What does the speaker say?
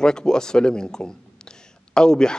الركب أسفل منكم. أو.